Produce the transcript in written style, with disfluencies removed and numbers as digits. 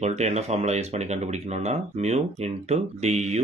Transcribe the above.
என்ன formula use பண்ணி கண்டுபிடிக்கணும்னா mu into du.